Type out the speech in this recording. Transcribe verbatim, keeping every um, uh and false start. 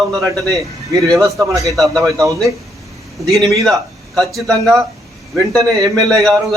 ఉన్నారంటేనే వీరి వ్యవస్థ మనకైతే అర్థమవుతా ఉంది. దీని మీద ఖచ్చితంగా వెంటనే ఎమ్మెల్యే గారు.